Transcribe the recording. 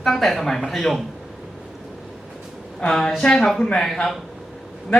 ตั้งแต่สมัยมัธยม ใช่ครับคุณแมนครับ